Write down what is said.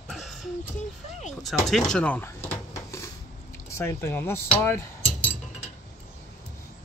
2, 2, 3. Puts our tension on. Same thing on this side.